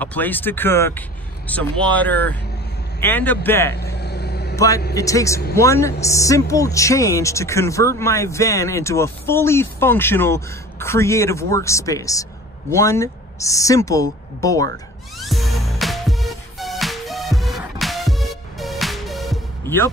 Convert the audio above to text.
A place to cook, some water, and a bed. But it takes one simple change to convert my van into a fully functional creative workspace. One simple board. Yep.